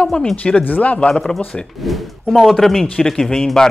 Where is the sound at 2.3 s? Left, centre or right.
Centre.